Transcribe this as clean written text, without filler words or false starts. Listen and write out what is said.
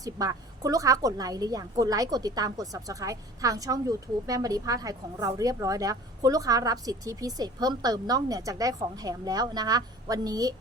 บาท คุณลูกค้ากดไลค์หรือยังกดไลค์กดติดตามกด Subscribe ทางช่อง YouTube แม่มะลิผ้าไทยของเราเรียบร้อยแล้ว คุณลูกค้ารับสิทธิพิเศษเพิ่มเติมนอกเหนือจากได้ของแถมแล้วนะคะ วันนี้